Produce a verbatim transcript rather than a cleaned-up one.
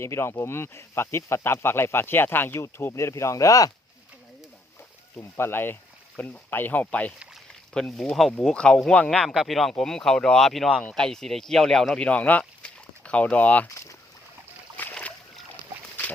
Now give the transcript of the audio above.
พี่น้องผมฝากติดฝากตามฝากไลค์ฝากแชร์ทาง YouTube นี่เด้อพี่น้องเด้อ ตุ่มปลาไหลเพิ่นไปเฮาไป เพิ่นบูเฮาบูเขาห่วงงามครับพี่น้องผมเขาดอพี่น้องใกล้สิได้เคี่ยวแล้วเนาะพี่น้องเนาะ เขาดอ